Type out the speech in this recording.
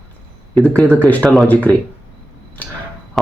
ಇದಕ್ಕೆ ಇಷ್ಟ ಲಾಜಿಕ್ ರೀ.